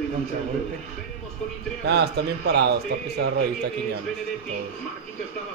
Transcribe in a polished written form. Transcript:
Contragolpe. Nada, están bien parados. Está Pizarro ahí, está Quiñones. Todos.